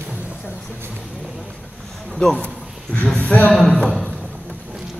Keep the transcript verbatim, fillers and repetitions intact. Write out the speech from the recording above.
Donc, je ferme le vote.